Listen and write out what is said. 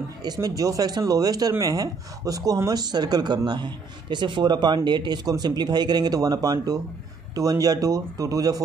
इसमें जो fraction lowest term में है उसको हमें सर्कल करना है। जैसे 4/8, इसको हम सिंप्लीफाई करेंगे तो 1/2, 2 1 जा 2, 2 2 जा 4।